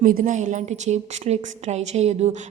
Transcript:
మిథున ఎలాంటి cheap tricks try చేయదు.